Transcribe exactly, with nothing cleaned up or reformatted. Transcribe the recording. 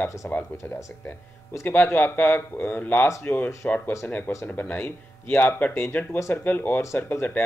आपसे सवाल पूछा जा सकता है। उसके बाद जो आपका लास्ट जो शॉर्ट क्वेश्चन है, question number nine, ये आपका tangent to a circle और सर्कल्स।